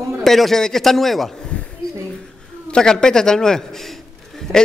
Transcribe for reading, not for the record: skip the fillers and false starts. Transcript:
Pero se ve que está nueva. Sí. Esta carpeta está nueva.